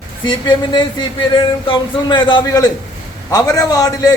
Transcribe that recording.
സിപിഎമ്മിന്റെയും സിപിഐയുടെയും council മേധാവികൾ അവരെ വാർഡിലേക്ക്.